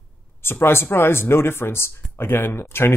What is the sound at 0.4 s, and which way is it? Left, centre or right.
Speech, left.